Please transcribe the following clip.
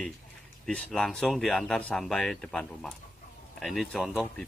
Langsung diantar sampai depan rumah. Nah, ini contoh.